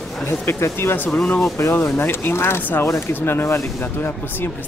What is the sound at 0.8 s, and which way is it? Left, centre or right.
Speech, left.